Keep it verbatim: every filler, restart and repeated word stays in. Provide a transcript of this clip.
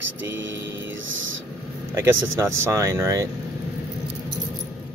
Ds. I guess it's not sine, right?